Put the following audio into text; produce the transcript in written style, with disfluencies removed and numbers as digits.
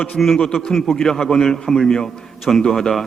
죽는 것도 큰 복이라 하거늘 하물며 전도하다.